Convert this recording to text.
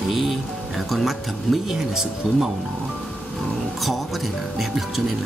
Con mắt thẩm mỹ hay là sự phối màu nó khó có thể là đẹp được, cho nên là.